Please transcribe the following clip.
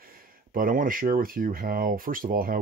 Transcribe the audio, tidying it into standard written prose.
But I want to share with you how, first of all, how